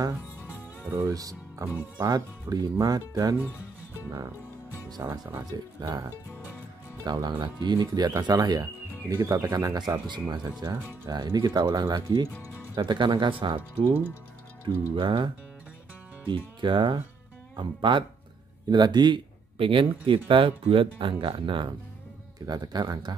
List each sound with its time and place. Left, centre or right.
0.9 s speech: right
1.6 s speech: right
2.0 s speech: right
3.3 s speech: right
5.0 s speech: right
5.4 s speech: right
7.1 s speech: right
9.1 s speech: right
15.0 s speech: right
18.7 s speech: right
22.5 s speech: right